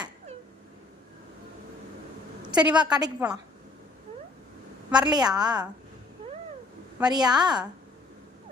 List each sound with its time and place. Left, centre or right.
2.4 s a sound: centre
2.8 s a woman's voice: centre
5.0 s a woman's voice: centre
7.0 s a woman's voice: centre